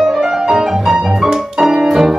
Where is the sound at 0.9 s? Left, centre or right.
Centre.